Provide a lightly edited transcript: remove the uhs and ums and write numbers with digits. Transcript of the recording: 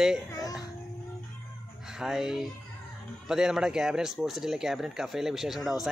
Hi. അപ്പോൾ അതേ നമ്മുടെ ക്യാബിനറ്റ് സ്പോർട്സ് സിറ്റിയിലെ ക്യാബിനറ്റ് കഫേയിലെ വിശേഷം ഇവിടെ അവസാനം.